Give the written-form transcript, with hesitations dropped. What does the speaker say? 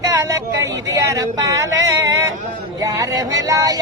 ಕಾಲಕ್ಕ ಇದು ಯಾರ ಪಾಲ, ಯಾರ ಹೊಲ.